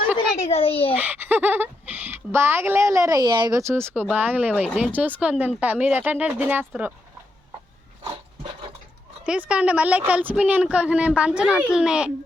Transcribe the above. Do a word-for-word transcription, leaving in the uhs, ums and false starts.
బాగలేవులేరయ్యా, ఇగో చూసుకో, బాగలేవయ్యి. నేను చూసుకొని తింటా, మీరు ఎటంటే తినేస్తారు. తీసుకోండి, మళ్ళీ కలిసిపోయినాయి అనుకో, నేను పంచనట్లనే.